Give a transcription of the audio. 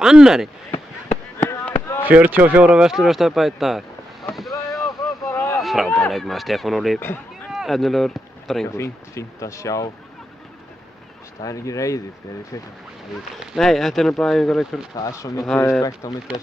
Annarri. 44 vörslur hjá Stebba í dag. Frábær leikmaður Stefán Óli, efnilegur drengur. Fínt að sjá. Það er ekki reiður þegar þeir kvikna. Nei, þetta er nefnilega æfingaleikur. Það er svo mikið respekt á milli.